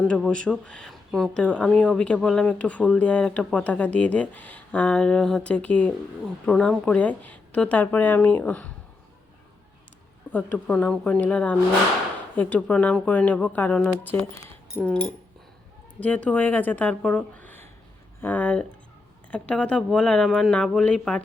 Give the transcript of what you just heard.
বসু। তো আমি অভিকে বললাম একটু ফুল দিয়ে আর একটা পতাকা দিয়ে দে, আর হচ্ছে কি প্রণাম করে আয়। তো তারপরে আমি একটু প্রণাম করে নিল, আর আমিও একটু প্রণাম করে নেব, কারণ হচ্ছে যেহেতু হয়ে গেছে। তারপরও আর একটা কথা বলার আমার না বললেই পারছি।